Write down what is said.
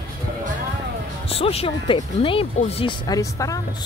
Social Tap. Name of this restaurant,